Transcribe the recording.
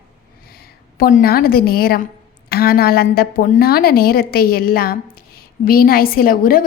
பொன்னானது நேரம். ஆனால் அந்த பொன்னான நேரத்தை எல்லாம் வீணாய் சில உறவு.